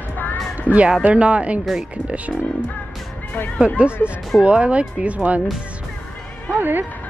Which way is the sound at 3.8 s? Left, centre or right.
Right.